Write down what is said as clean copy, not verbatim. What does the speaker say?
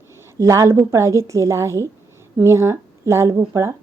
लाल भोपळा घेतलेला आहे. मी हा लाल भोपळा.